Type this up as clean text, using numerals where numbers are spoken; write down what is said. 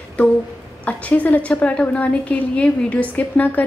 तो अच्छे से लच्छा पराठा बनाने के लिए वीडियो स्किप ना करें।